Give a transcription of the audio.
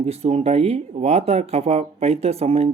కనిపిస్తూ ఉంటాయి. వాత, కఫ, పైత్య సంబంధించిన.